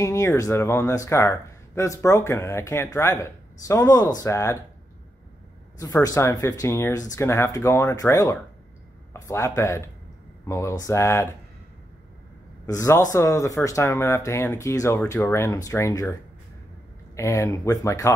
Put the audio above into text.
Years that I've owned this car that it's broken and I can't drive it. So I'm a little sad. It's the first time in 15 years it's gonna have to go on a trailer, a flatbed. I'm a little sad. This is also the first time I'm gonna have to hand the keys over to a random stranger and with my car.